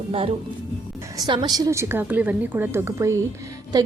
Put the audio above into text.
ఉన్నారు. సమస్యలు, చికాకులు ఇవన్నీ కూడా తగ్గిపోయి.